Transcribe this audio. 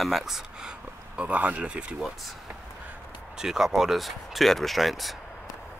Max of 150 watts. Two cup holders, two head restraints.